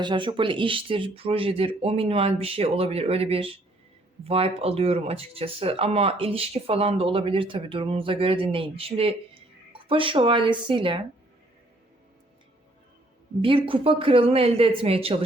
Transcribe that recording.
Çok böyle iştir, projedir, o minimal bir şey olabilir. Öyle bir vibe alıyorum açıkçası. Ama ilişki falan da olabilir tabii, durumunuza göre dinleyin. Şimdi kupa şövalyesiyle bir kupa kralını elde etmeye çalışıyorsunuz.